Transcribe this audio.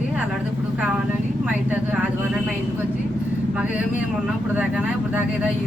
అలాంటిది ఇప్పుడు కావాలని మా ఇంటికి ఆదివారం మా ఇంటికి వచ్చి మాకు మేము ఉన్నాం ఇప్పుడు దాకా ఏదో.